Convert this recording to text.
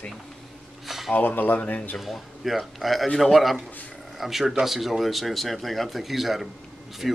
All of them 11 innings or more. Yeah, you know what? I'm sure Dusty's over there saying the same thing. I think he's had a few.